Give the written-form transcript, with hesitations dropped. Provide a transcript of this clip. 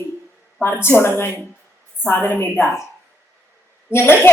പറിച്ചുണങ്ങാൻ സാധനമില്ല. ഞങ്ങൾ.